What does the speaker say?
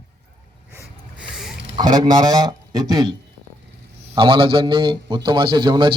खडक नारळा येथील आम्हाला ज्यांनी उत्तम असे जेवणाची.